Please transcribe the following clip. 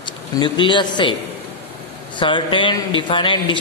Nucleus से certain definite.